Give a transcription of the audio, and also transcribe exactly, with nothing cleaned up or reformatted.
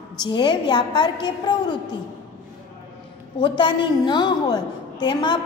જે વ્યાપાર કે પ્રવૃત્તિ પોતાની ન હોય તેમાં.